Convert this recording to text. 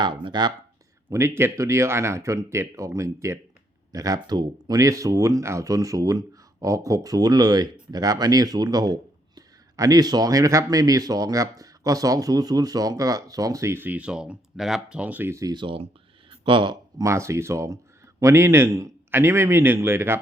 9นะครับ วันนี้ 7 ตัวเดียวอ่ะนะชน 7 ออก 17 นะครับ ถูก วันนี้0อ้าวชน 0 ออก 60 เลยนะครับ อันนี้ 0 กับ 6 อันนี้ 2 เห็นไหมครับ ไม่มี 2 ครับ ก็ 2002 ก็ 2442 นะครับ 2442 ก็มา 42 วันนี้ 1 อันนี้ไม่มี 1 เลยนะครับ